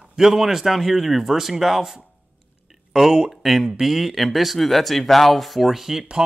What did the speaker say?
The other one is down here, the reversing valve, O and B, and basically that's a valve for heat pump.